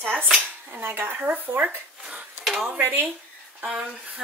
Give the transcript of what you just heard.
Test, and I got her a fork already.